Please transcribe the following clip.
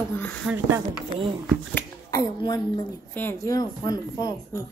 100,000 fans. I have 1 million fans. You don't want to follow me.